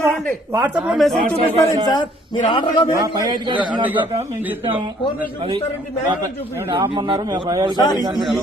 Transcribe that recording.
WhatsApp లో message చూపిస్తారేంటి sir? మీరు order copy మా పై అధికారులు ఇచ్చిన దాని ప్రకారం మేము చెప్పాము. అది ఏమండి, ఆపమన్నారు. మేము పై అధికారులు.